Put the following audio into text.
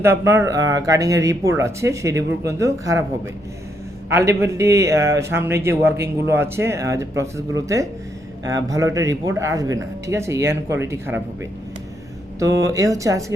আপনার কাটিংয়ের রিপোর্ট আছে, সেই রিপোর্ট কিন্তু খারাপ হবে। আলটিমেটলি সামনে যে ওয়ার্কিংগুলো আছে, যে প্রসেসগুলোতে ভালো একটা রিপোর্ট আসবে না, ঠিক আছে, ইয়ার্ন কোয়ালিটি খারাপ হবে। তো এ হচ্ছে আজকে।